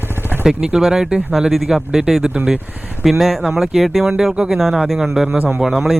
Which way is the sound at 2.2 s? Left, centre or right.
Right.